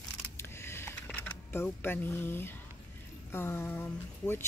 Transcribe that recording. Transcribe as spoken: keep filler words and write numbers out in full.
Boat Bunny um, wood.